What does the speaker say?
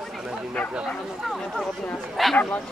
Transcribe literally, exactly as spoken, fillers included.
A nevím, jak já.